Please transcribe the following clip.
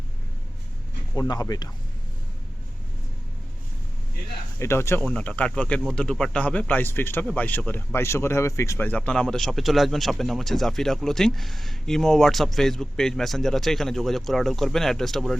ওড়না হবে এটা, এটা হচ্ছে ওড়নাটা, কাটওয়ার্কের মধ্যে দুপাট্টা হবে। প্রাইস ফিক্সড হবে 2200 করে, 2200 করে হবে ফিক্সড প্রাইস। আপনারা আমাদের শপে চলে আসবেন। শপের নাম হচ্ছে Zafira clothing. Imo, WhatsApp, Facebook page, Messenger আছে, এখানে যোগাযোগ করে অর্ডার করবেন। অ্যাড্রেসটা বলে।